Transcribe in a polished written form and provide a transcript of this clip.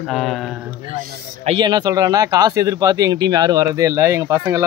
ஐயா என்ன சொல்கிறாங்கன்னா, காசு எதிர்பார்த்து எங்கள் டீம் யாரும் வரதே இல்லை. எங்கள் பசங்கள்லாம்.